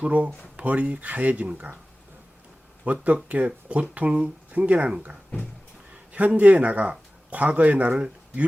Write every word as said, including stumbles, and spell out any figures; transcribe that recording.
식으로 벌이 가해지는가? 어떻게 고통이 생겨나는가? 현재의 나가 과거의 나를.